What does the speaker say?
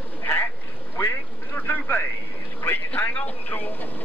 Hats, wigs, or toupees. Please hang on to 'em.